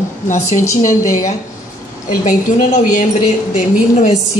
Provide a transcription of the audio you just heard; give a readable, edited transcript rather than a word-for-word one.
Nació en Chinandega el 21 de noviembre de 1900.